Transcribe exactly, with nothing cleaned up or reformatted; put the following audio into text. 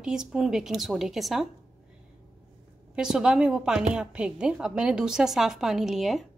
Teaspoon baking सोडे के साथ। फिर सुबह में वो पानी आप फेंक दें। अब मैंने दूसरा साफ़ पानी लिया है।